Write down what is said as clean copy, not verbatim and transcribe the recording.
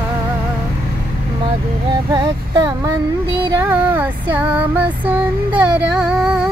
మధుర భక్త మందిరా Shyama సుందరా.